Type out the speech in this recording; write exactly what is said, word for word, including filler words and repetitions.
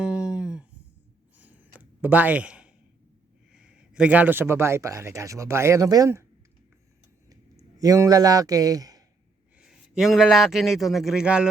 Babae. Regalo sa babae pa. Ah, regalo sa babae. Ano ba yun? Yung lalaki, yung lalaki nito nagregalo.